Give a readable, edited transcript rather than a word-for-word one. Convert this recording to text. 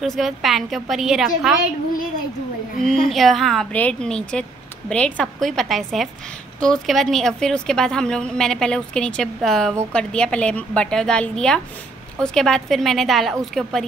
फिर उसके बाद पैन के ऊपर ये रखा। ब्रेड भूल गई तू बोलना। हाँ, ब्रेड नीचे, ब्रेड सबको ही पता है सेफ। तो उसके बाद फिर उसके बाद हम लोग, मैंने पहले उसके नीचे वो कर दिया, पहले बटर डाल दिया, उसके बाद फिर मैंने डाला उसके ऊपर।